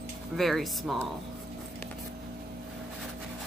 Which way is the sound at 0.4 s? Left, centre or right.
Centre.